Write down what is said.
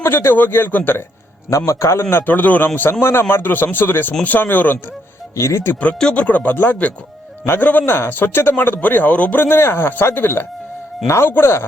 ಜೊತೆ ಹೋಗಿ ಹೇಳ್ಕೊಂತಾರೆ, ನಮ್ಮ ಕಾಲನ್ನ ತೊಳೆದ್ರು, ನಮ್ಗೆ ಸನ್ಮಾನ ಮಾಡಿದ್ರು ಸಂಸದರು ಎಸ್ ಮುನ್ಸ್ವಾಮಿ ಅವರು ಅಂತ. ಈ ರೀತಿ ಪ್ರತಿಯೊಬ್ಬರು ಕೂಡ ಬದಲಾಗಬೇಕು. ನಗರವನ್ನ ಸ್ವಚ್ಛತೆ ಮಾಡೋದು ಬರೀ ಅವರೊಬ್ಬರಿಂದನೇ ಸಾಧ್ಯವಿಲ್ಲ. ನಾವು ಕೂಡ.